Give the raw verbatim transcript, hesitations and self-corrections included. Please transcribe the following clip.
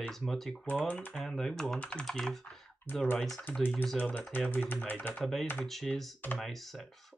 Mautic one, and I want to give the rights to the user that I have within my database, which is myself.